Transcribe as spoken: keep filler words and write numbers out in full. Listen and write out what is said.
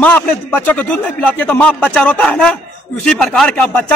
माँ अपने बच्चों को दूध नहीं पिलाती है तो माँ बच्चा रोता है ना, उसी प्रकार का बच्चा।